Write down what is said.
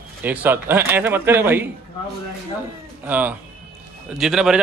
एक साथ। ऐसे मत करे भाई। हाँ, जितने भरे।